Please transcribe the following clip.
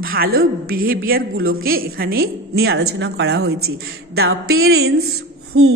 ভালো বিহেভিয়ারগুলোকে এখানে নিয়ে আলোচনা করা হয়েছে। The parents who